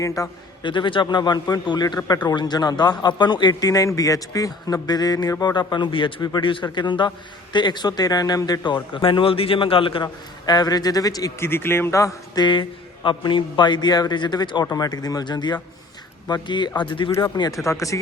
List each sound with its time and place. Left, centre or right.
0.2 s a man's voice: left
0.6 s a man's voice: left
11.3 s speech: left
12.4 s a man's voice: left
14.6 s a man's voice: left
17.4 s a man's voice: left
17.7 s speech: left